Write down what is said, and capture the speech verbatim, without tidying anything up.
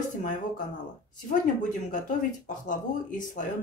Гости моего канала. Сегодня будем готовить пахлаву из слоеного.